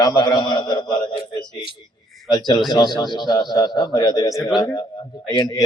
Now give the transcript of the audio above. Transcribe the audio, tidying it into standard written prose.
గ్రామ గ్రామాన జరపాలని చెప్పేసి కల్చరల్ సాంస్కృతిక శాఖ మరి అదేవిధంగా ఐఎన్టీఆర్.